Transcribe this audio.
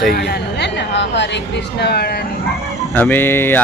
થઈ ગયા. હે ને, હા, હરે કૃષ્ણ વાળાની. અમે.